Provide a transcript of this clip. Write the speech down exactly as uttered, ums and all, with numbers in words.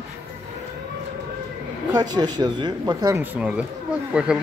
Kaç yaş yazıyor? Bakar mısın orada? Bak bakalım.